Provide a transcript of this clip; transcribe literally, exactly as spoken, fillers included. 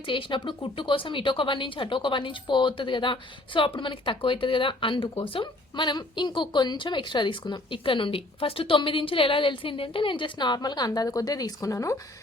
చేసినప్పుడు కుట్టు కోసం ఇటు ఒక వన్ ఇంచ్ అటు ఒక వన్ ఇంచ్ పోతుంది కదా, సో అప్పుడు మనకి తక్కువ అవుతుంది కదా, అందుకోసం మనం ఇంకో కొంచెం ఎక్స్ట్రా తీసుకుందాం. ఇక్కడ నుండి ఫస్ట్ తొమ్మిది ఇంచులు ఎలా తెలిసింది అంటే నేను జస్ట్ నార్మల్గా అందాజ కొద్దే తీసుకున్నాను.